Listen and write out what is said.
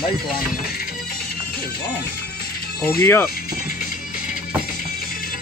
Nice long enough. This is long. Pogie up.